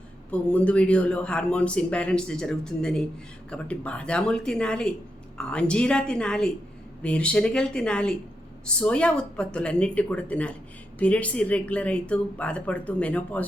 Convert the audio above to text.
ముందు వీడియోలో hormones imbalance జరుగుతుందని. కాబట్టి బాదాములు తినాలి, ఆంజీరా తినాలి, వేరుశనగలు తినాలి, సోయా ఉత్పత్తులన్నింటినీ కూడా తినాలి. పీరియడ్స్ ఇర్రెగ్యులర్ అవుతూ బాధపడుతూ మెనోపాజ్.